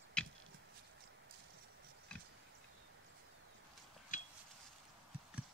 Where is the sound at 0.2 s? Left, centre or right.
Centre.